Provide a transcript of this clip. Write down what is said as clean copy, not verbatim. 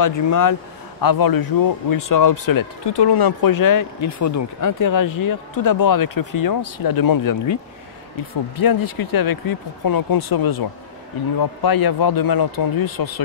Du mal à voir le jour où il sera obsolète. Tout au long d'un projet, il faut donc interagir tout d'abord avec le client si la demande vient de lui. Il faut bien discuter avec lui pour prendre en compte son besoin. Il ne doit pas y avoir de malentendu sur ce